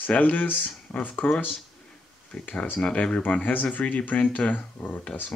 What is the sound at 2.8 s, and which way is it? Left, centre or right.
Speech, left.